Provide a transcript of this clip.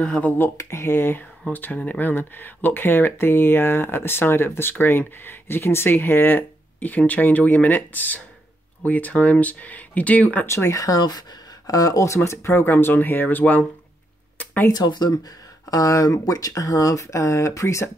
Have a look here. I was turning it around then. Look here at the side of the screen. As you can see here, you can change all your minutes, all your times. You do actually have automatic programs on here as well. 8 of them, which have preset